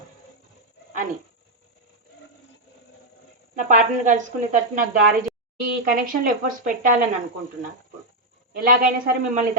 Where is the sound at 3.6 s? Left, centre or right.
Right.